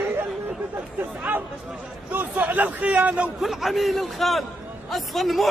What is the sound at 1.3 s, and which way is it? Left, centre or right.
A man's voice, right.